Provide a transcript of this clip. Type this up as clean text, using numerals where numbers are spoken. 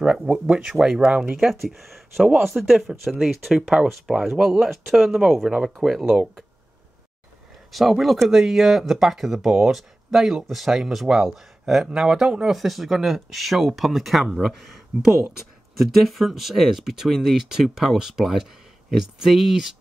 which way round you get it. So what's the difference in these two power supplies? Well, let's turn them over and have a quick look. So if we look at the back of the boards, they look the same as well. Now, I don't know if this is going to show up on the camera, but the difference is between these two power supplies is these